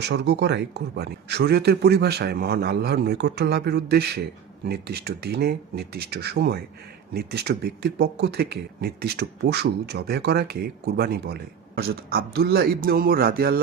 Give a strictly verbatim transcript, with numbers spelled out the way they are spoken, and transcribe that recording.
উৎসর্গ করাই কোরবানি। শরীয়তের পরিভাষায় মহান আল্লাহর নৈকট্য লাভের উদ্দেশ্যে নির্দিষ্ট দিনে, নির্দিষ্ট সময়ে, নির্দিষ্ট ব্যক্তির পক্ষ থেকে নির্দিষ্ট পশু জবাই করাকে কুরবানি বলে। হযরত আবদুল্লাহ ইবনে ওমর রাদিয়াল্লাহু।